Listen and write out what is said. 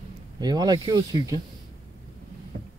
Il va y avoir la queue au sucre.